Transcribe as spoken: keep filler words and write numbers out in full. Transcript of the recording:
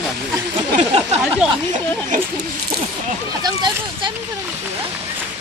아주 언니들. 가장 짧은 짧은 사람이 뭐야?